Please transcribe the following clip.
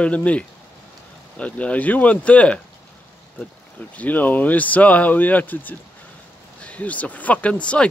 To me. Now, you weren't there, but you know, we saw how he acted. He was a fucking psycho.